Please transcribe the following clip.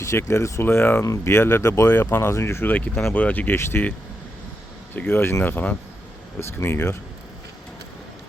Çiçekleri sulayan, bir yerlerde boya yapan, az önce şurada iki tane boyacı geçti. İşte güvercinler falan rızkını yiyor.